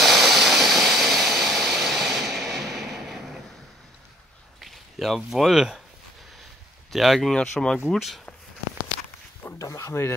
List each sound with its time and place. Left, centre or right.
0.0 s vehicle: centre
4.6 s speech: centre
6.9 s speech: centre
7.2 s speech: centre
9.4 s a sound: left
9.8 s speech: left